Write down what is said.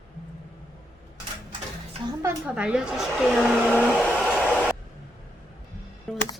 그래서 한 번 더 말려주실게요.